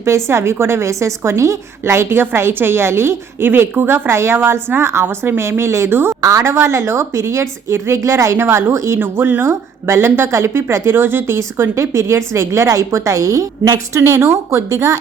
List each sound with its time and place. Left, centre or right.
0.0 s speech: right